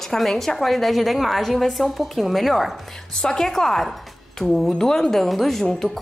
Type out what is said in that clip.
Automaticamente a qualidade da imagem vai ser um pouquinho melhor. Só que é claro, tudo andando junto.